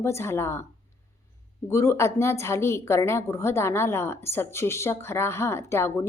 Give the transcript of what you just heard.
झाला. गुरु आज्ञा झाली करण्या गृहदानाला, सत्शिष्य खरा हा त्यागुनी.